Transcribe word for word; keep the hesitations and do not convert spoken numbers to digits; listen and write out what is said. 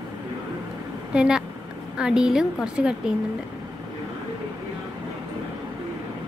അതിന്റെ അടിയിലും കുറച്ച് കട്ട് ചെയ്യുന്നുണ്ട്.